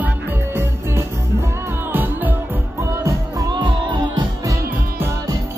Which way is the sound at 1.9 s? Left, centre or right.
Right.